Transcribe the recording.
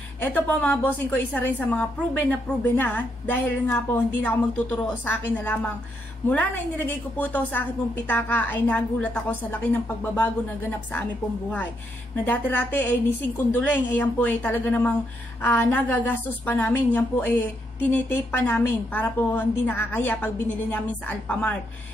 Ito po mga bossing ko, isa rin sa mga proven na proven na dahil nga po hindi na ako magtuturo, sa akin na lamang. Mula na inilagay ko po ito sa akin pong pitaka ay nagulat ako sa laki ng pagbabago na ganap sa aming pong buhay. Na dati-rati ay nising kunduling, ayan po ay talaga namang nagagastos pa namin. Yan po ay tinitape pa namin para po hindi nakakaya pag binili namin sa Alfamart.